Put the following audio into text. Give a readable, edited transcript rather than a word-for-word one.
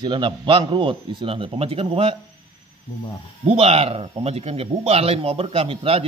Istilahna bangkrut, istilahna pamajikan kumaha? Bubar. Bubar, pamajikan ge bubar, lain mau berkah, mitra.